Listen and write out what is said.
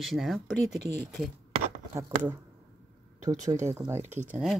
보이시나요? 뿌리들이 이렇게 밖으로 돌출되고 막 이렇게 있잖아요.